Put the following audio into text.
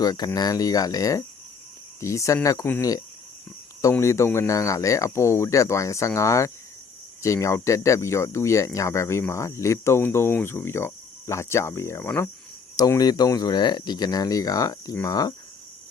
ဆိုဂဏန်းလေးကလည်းဒီ12ခုနှစ်343ဂဏန်းကလည်းအပေါ်ကိုတက်သွားရင်15ကြိမ်မြောက်တက်တက်ပြီးတော့သူ့ရဲ့ညာဘက်ဘေးမှာ433ဆိုပြီးတော့လာကျပေးရတာပေါ့နော်။343ဆိုတဲ့ဒီဂဏန်းလေးကဒီမှာ။